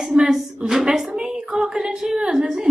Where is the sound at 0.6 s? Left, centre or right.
Centre.